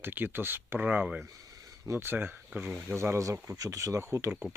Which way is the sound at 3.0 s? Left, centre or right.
Right.